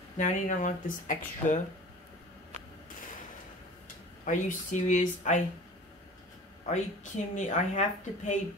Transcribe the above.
Now I need to unlock this extra. Are you serious? Are you kidding me? I have to pay.